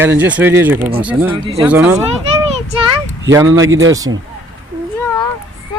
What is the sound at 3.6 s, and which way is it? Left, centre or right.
Speech, right.